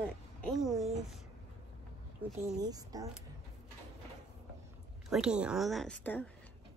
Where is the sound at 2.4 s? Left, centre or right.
Centre.